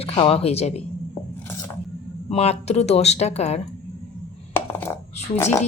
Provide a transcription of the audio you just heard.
খাওয়া হয়ে যাবে। মাত্র 10 টাকার সুজি।